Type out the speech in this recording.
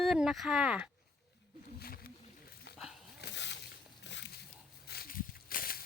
นนะคะ